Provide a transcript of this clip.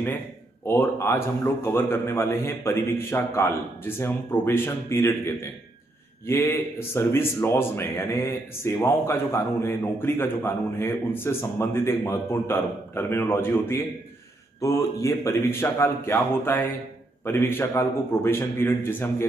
में और आज हम लोग कवर करने वाले हैं परिवीक्षा काल, जिसे हम प्रोबेशन पीरियड कहते हैं। ये सर्विस लॉज में यानी सेवाओं का जो कानून है, नौकरी का जो कानून है, उनसे संबंधित एक महत्वपूर्ण टर्मिनोलॉजी होती है। तो ये परिवीक्षा काल क्या होता है, परिवीक्षा काल को प्रोबेशन पीरियड जिसे हम कहते